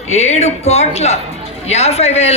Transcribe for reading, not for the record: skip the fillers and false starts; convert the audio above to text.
7,50,000.